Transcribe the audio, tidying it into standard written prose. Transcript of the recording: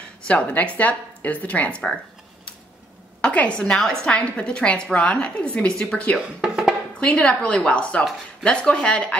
So the next step is the transfer. Okay, so now it's time to put the transfer on. I think this is gonna be super cute. Cleaned it up really well. So let's go ahead.